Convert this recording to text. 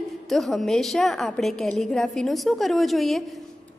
તો હંમેશા આપણે કેલિગ્રાફીનો શું કરવો જોઈએ?